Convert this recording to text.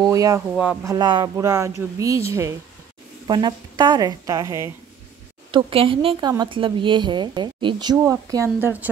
बोया हुआ भला बुरा जो बीज है पनपता रहता है। तो कहने का मतलब ये है कि जो आपके अंदर।